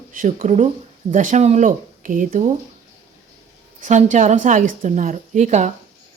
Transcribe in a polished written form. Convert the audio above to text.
శుక్రుడు, దశమంలో కేతువు సంచారం సాగిస్తున్నారు. ఇక.